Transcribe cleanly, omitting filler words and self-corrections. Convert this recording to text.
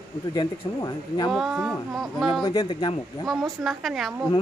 Untuk jentik semua, untuk nyamuk semua. Bukan jentik nyamuk ya. Memusnahkan nyamuk.